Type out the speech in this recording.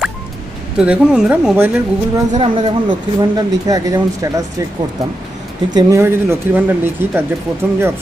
তো দেখুন বন্ধুরা, মোবাইলের গুগল ব্রাউজারে আমরা যখন লক্ষ্মীর ভাণ্ডার লিখে আগে যেমন স্ট্যাটাস চেক করতাম, ঠিক তেমনিভাবে যদি লক্ষ্মীর ভাণ্ডার লিখি, তার যে প্রথম যে